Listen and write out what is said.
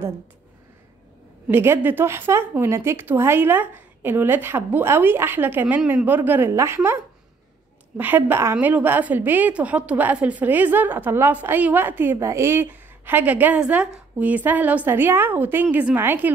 بجد تحفة ونتيجته هايلة، الولاد حبوه قوي، أحلى كمان من برجر اللحمة. بحب اعمله بقى في البيت واحطه بقى في الفريزر، اطلعه في اي وقت، يبقى إيه حاجة جاهزة وسهلة وسريعة وتنجز معاكي.